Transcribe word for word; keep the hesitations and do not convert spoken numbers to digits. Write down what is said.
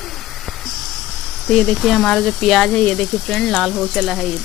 तो ये देखिए हमारा जो प्याज है ये देखिए फ्रेंड लाल हो चला है। ये।